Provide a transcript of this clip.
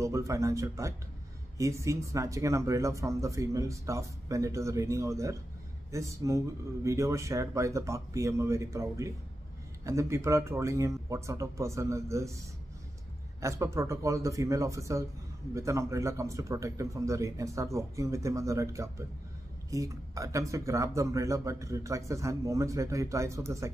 Global Financial Pact. He is seen snatching an umbrella from the female staff when it is raining over there. This video was shared by the Pak PMO very proudly. And then people are trolling him, what sort of person is this? As per protocol, the female officer with an umbrella comes to protect him from the rain and starts walking with him on the red carpet. He attempts to grab the umbrella but retracts his hand. Moments later, he tries for the second.